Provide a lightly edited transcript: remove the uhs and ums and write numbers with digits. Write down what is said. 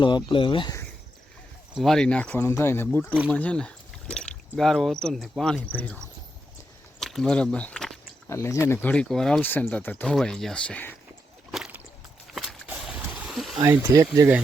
આપણે હવે વારી નાખવાનું થાય ને બુટ્ટુમાં છે ને ગારો હતો ને પાણી ભર્યું બરાબર, એટલે છે ને ઘડીક વાર હાલશે ને તો ધોવાઈ જશે. અહીંથી એક જગ્યાએ.